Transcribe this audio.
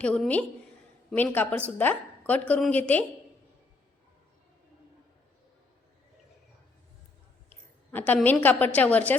ठेवून मी main कापडसुद्धा cut करून घेते. आता मेन कापडच्या वरच्या